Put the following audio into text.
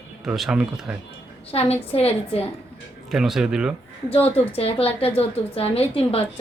তো স্বামী কোথায়? স্বামী ছেড়ে দিচ্ছে। কেন ছেড়ে দিল? যৌতুক চাই, 1 লাখ টাকা যৌতুক চাই। আমি এই তিন বাচ্চা।